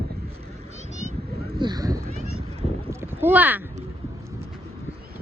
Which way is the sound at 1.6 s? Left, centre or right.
Centre.